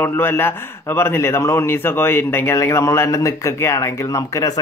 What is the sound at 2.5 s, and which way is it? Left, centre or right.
Speech, left.